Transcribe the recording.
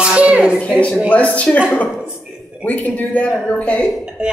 Communication. Bless you. We can do that. Are you okay?